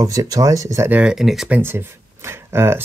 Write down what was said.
Of zip ties is that they're inexpensive.